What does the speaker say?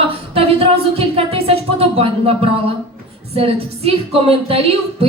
Та відразу кілька тисяч подобань набрала. Серед всіх коментарів.